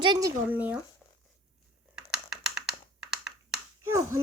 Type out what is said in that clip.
건전지가 없네요. 형.